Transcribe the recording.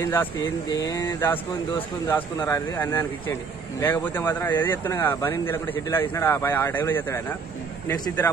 ఏం దాచుకుని దోసుకుని దాచుకున్నారు అనేది అన్ని దానికి ఇచ్చేయండి. లేకపోతే మాత్రం ఏదో చెప్తున్నా, బనీన్ తెలియకుండా షెడ్ లాగా ఇచ్చినాడు, ఆ టైంలో చేస్తాడు ఆయన. నెక్స్ట్ ఇద్దరు.